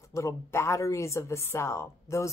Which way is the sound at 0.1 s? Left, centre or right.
Left.